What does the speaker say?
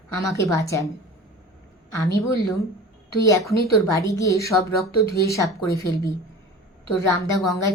আমাকে বাঁচান। আমি বললুম, তুই এখনই তোর বাড়ি গিয়ে সব রক্ত ধুয়ে সাফ করে ফেলবি, তোর রামদা গঙ্গায়।